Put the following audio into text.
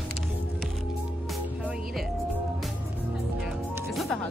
How do I eat it? Yeah, it's not that hard.